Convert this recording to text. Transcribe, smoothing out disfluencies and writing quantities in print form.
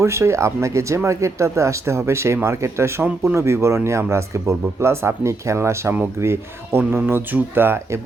অবশ্যই আপনাকে যে মার্কেটটাতে আসতে হবে সেই মার্কেটটার সম্পূর্ণ বিবরণ নিয়ে আমরা আজকে বলবো। প্লাস আপনি খেলনা সামগ্রী, অন্যান্য জুতা এবং